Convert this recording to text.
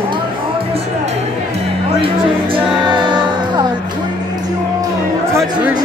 Reaching out, touching.